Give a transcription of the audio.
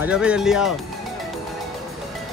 आ जाओ भाई, जल्दी आओ।